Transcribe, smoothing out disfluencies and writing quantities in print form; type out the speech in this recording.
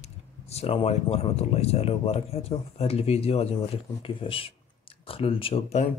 السلام عليكم ورحمة الله تعالى وبركاته. في هذا الفيديو غادي نوريكم كيفاش تدخلوا لل Job Bank.